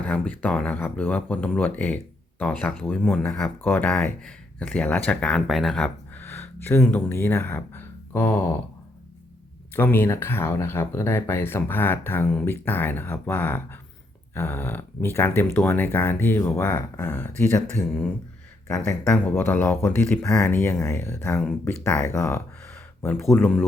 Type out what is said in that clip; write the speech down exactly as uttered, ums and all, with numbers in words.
ทางบิ๊กต่อนะครับ หรือว่าพลตำรวจเอกต่อศักดิ์สุขวิมลนะครับ ก็ได้เกษียณราชการไปนะครับ ซึ่งตรงนี้นะครับก็ ก็มีนักข่าวนะครับ ก็ได้ไปสัมภาษณ์ทางบิ๊กต่ายนะครับว่า มีการเตรียมตัวในการที่แบบว่าที่จะถึงการแต่งตั้งผบตรคนที่ สิบห้า นี้ยังไง ทางบิ๊กต่ายก็ เหมือนพูดร